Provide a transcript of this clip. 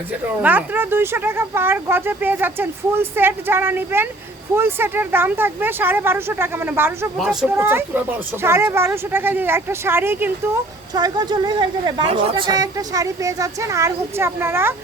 মাত্র 200 টাকা পার গজে পেয়ে যাচ্ছেন। ফুল সেট যারা নেবেন, ফুল সেটের দাম থাকবে 1250 টাকা, মানে 1275 হয়, 1250 টাকা দিয়ে একটা শাড়ি কিন্তু 6 গজ হলেই হয়ে যাবে। 1200 টাকায় একটা শাড়ি পেয়ে যাচ্ছেন। আর হচ্ছে আপনারা।